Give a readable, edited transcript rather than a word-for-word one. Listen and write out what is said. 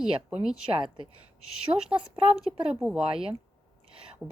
Помічати, що ж насправді перебуває.